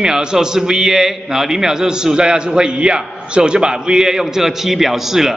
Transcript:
秒的时候是 VA，然后0秒的时候15再下是会一样，所以我就把 VA 用这个 T 表示了。